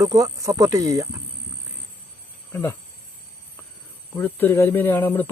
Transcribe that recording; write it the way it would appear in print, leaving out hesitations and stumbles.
കൊടുക്കുക, സപ്പോർട്ട് ചെയ്യുക. കണ്ടോ, മുഴുത്തൊരു കരിമീനെയാണ് നമ്മൾ.